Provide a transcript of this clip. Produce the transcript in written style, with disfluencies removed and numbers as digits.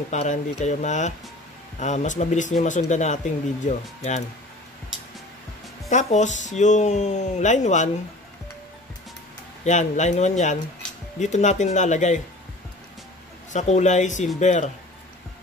Para hindi kayo mas mabilis niyo masundan na ating video. Yan. Tapos, yung line 1, yan, line 1 yan, dito natin lalagay sa kulay silver.